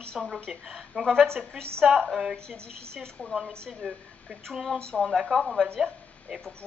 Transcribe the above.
Qui sont bloqués. Donc en fait, c'est plus ça qui est difficile, je trouve, dans le métier, que tout le monde soit en accord, on va dire, et pour pouvoir